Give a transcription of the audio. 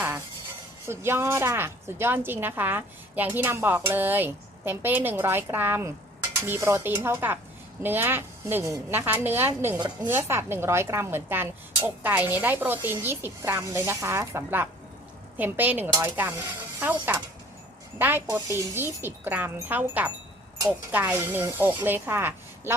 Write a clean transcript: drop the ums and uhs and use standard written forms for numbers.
สุดยอดอ่ะ สุดยอดจริงนะคะ อย่างที่นำบอกเลยเทมเป้100 กรัม มีโปรตีนเท่ากับเนื้อ1นะคะ เนื้อ1เนื้อสัตว์ 100 กรัมเหมือนกัน อกไก่เนี่ยได้โปรตีน 20 กรัมเลยนะคะสำหรับ เทมเป้100 กรัม เท่ากับ ได้โปรตีน 20 กรัม เท่ากับ อกไก่ 1 อกเลยค่ะเรา